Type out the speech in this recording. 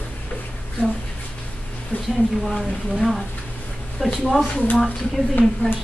Don't pretend you are if you're not. But you also want to give the impression.